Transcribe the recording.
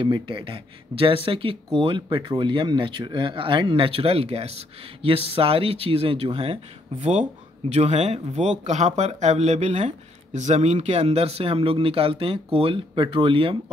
Limited है, जैसे कि coal, petroleum and natural gas. ये सारी चीज़ें जो हैं वो कहाँ पर अवेलेबल हैं? ज़मीन के अंदर से हम लोग निकालते हैं कोल, पेट्रोलियम।